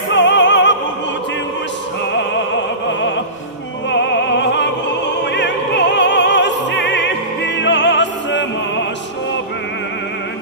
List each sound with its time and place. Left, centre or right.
0.1 s opera: left
3.9 s music: left
5.3 s opera: left